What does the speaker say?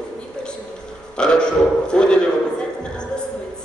И почему? Хорошо, поняли вы? Обязательно обоснуйте.